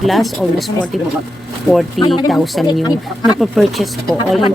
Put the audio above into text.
Plus, almost 40,000 yung napapurchase ko all in.